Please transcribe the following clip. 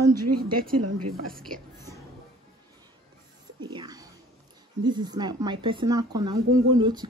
Laundry, dirty laundry basket. So, yeah, this is my personal corner. Ngwongwo na otu.